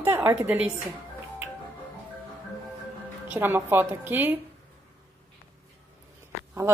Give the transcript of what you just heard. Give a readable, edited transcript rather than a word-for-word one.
Olha que delícia. Vou tirar uma foto aqui.